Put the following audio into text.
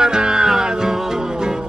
Ganado.